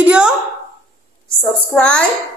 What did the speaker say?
Video, subscribe.